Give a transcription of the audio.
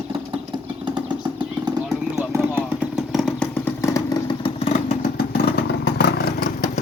พอหลวมๆ ก็พอ